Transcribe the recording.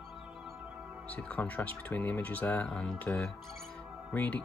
See the contrast between the images there, and really